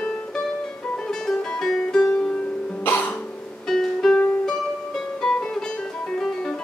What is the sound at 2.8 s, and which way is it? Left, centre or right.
Music, left.